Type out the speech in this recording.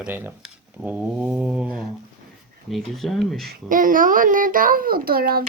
Görelim. Oo, ne güzelmiş bu. Ama neden fotoğraf?